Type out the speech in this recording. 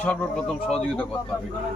সর্বপ্রথম সহযোগিতা করতে হবে।